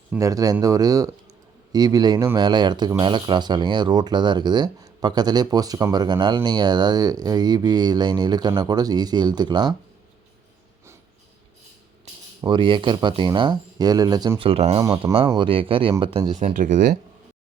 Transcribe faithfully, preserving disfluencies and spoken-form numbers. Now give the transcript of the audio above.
இந்த இடத்துல எந்த ஒரு இபி லைனும் மேலே இடத்துக்கு மேலே கிராஸ் ஆகலைங்க, ரோட்டில் தான் இருக்குது. பக்கத்துலேயே போஸ்ட் கம்பம் இருக்கனால நீங்கள் ஏதாவது இபி லைன் இழுக்கன்னா கூட ஈஸியாக இழுத்துக்கலாம். ஒரு ஏக்கர் பார்த்தீங்கன்னா ஏழு லட்சம் சொல்கிறாங்க. மொத்தமாக ஒரு ஏக்கர் எண்பத்தஞ்சு சென்ட் இருக்குது.